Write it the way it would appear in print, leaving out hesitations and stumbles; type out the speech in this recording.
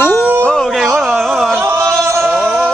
Oh, okay, hold on, hold on.